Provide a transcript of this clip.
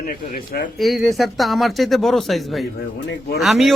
একটা রেসার। এই রেসারটা আমার চাইতে বড় সাইজ ভাই। ভাই, অনেক বড়। আমি।